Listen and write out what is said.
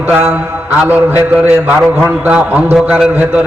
আলোর ভেতরে, 12 ঘন্টা অন্ধকারের ভেতরে।